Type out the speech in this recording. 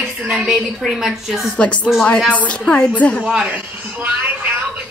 And then baby pretty much just like slides out with the water. Slides out.